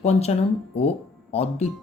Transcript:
পঞ্চানন ও অদ্বৈত।